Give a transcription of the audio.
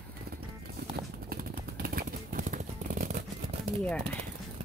Here.